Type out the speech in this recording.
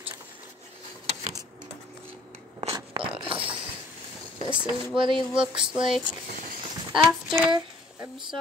This is what he looks like after. I'm sorry.